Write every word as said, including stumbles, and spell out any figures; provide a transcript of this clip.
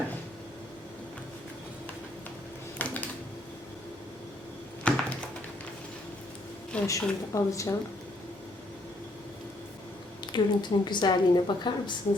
Ben şunu da alacağım. Görüntünün güzelliğine bakar mısınız?